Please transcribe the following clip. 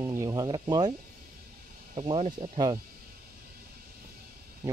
Nhiều hơn cái đất mới. Đất mới nó sẽ ít hơn. Nhưng